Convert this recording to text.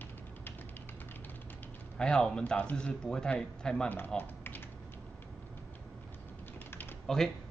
还好我们打字是不会太慢了哈。OK。